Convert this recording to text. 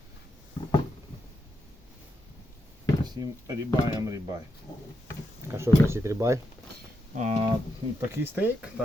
Всім рібаям рібай. А що значить рібай? Такий стейк.